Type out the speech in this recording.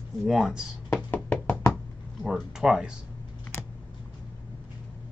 Once. Or twice.